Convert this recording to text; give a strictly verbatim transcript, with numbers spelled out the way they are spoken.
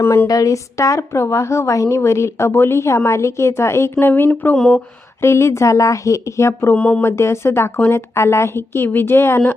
मंडळी, स्टार प्रवाह वाहिनीवरील अबोली ह्या मालिकेचा एक नवीन प्रोमो रिलीज झाला आहे. ह्या प्रोमोमध्ये असं दाखवण्यात आलं आहे की विजयानं.